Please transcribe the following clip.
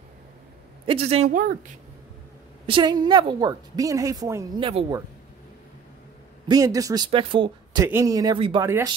It just ain't work. This shit ain't never worked. Being hateful ain't never worked. Being disrespectful to any and everybody, that